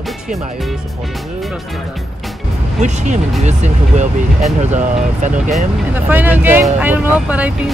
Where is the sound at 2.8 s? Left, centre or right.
Right.